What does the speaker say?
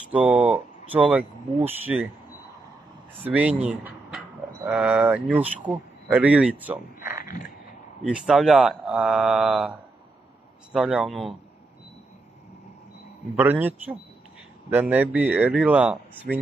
Što čovek buši svinji njušku rilicom i stavlja onu brnjicu da ne bi rila svinja.